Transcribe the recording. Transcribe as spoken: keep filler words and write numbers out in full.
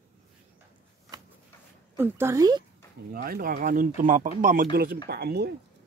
Ang tarik. Nga, ay, nakakanon tumapak ba? Magdulas yung paa mo eh.